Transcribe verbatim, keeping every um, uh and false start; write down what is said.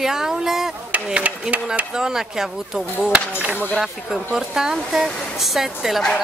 Aule in una zona che ha avuto un boom demografico importante, sette laboratori.